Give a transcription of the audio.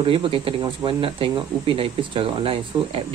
Berkaitan dengan macam mana nak tengok Upin dan Ipin secara online. So app.